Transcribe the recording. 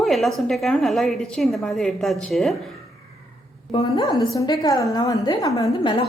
எல்லா சுண்டைக்காயும் நல்லா இடித்து இந்த மாதிரி எடுத்தாச்சு. இப்போ வந்து அந்த சுண்டைக்காயெல்லாம் வந்து நம்ம வந்து மிளகா.